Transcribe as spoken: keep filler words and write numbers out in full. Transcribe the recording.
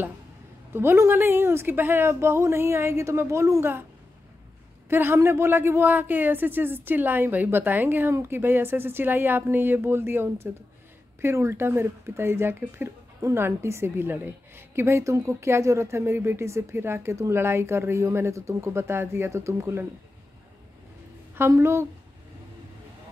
तो बोलूँगा नहीं, उसकी बहन बहू नहीं आएगी तो मैं बोलूँगा। फिर हमने बोला कि वो आके ऐसे चीज़ चिल्लाई, भाई बताएंगे हम कि भाई ऐसे ऐसे चिल्लाई आपने, ये बोल दिया उनसे। तो फिर उल्टा मेरे पिताजी जाके फिर उन आंटी से भी लड़े कि भाई तुमको क्या ज़रूरत है मेरी बेटी से फिर आके तुम लड़ाई कर रही हो, मैंने तो तुमको बता दिया तो तुमको लड़। हम लोग।